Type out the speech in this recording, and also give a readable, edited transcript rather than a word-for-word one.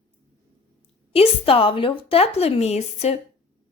І ставлю в тепле місце.